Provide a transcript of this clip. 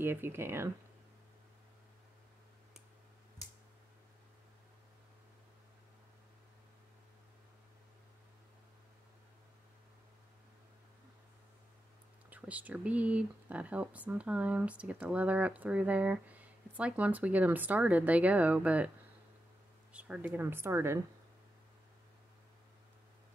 If you can. Twist your bead. That helps sometimes to get the leather up through there. It's like once we get them started, they go, but it's hard to get them started.